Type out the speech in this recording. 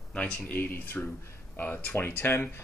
1980 through 2010.